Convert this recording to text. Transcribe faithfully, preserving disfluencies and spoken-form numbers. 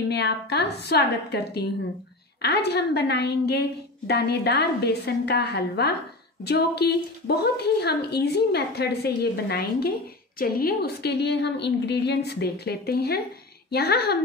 मैं आपका स्वागत करती हूँ। आज हम बनाएंगे दानेदार बेसन का हलवा, जो कि बहुत ही हम इजी मेथड से ये बनाएंगे। चलिए उसके लिए हम इंग्रेडिएंट्स देख लेते हैं। यहाँ हम।